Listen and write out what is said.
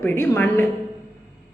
பிடி மண்.